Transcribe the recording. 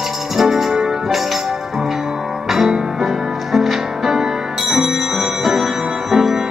(no speech)